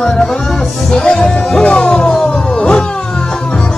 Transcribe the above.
Más.